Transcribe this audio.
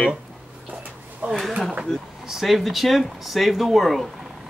Oh, no. Save the chimp, save the world.